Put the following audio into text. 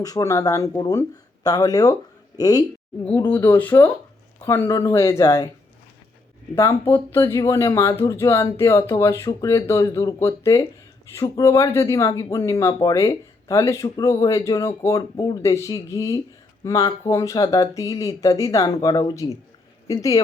সোনা দান করুন, তাহলেও এই গুরুদোষও খণ্ডন হয়ে যায়। দাম্পত্য জীবনে মাধুর্য আনতে অথবা শুক্রের দোষ দূর করতে শুক্রবার যদি মাঘী পূর্ণিমা পড়ে, তাহলে শুক্র গ্রহের জন্য কর্পূর, দেশি ঘি, মাখন, সাদা তিল ইত্যাদি দান করা উচিত। কিন্তু।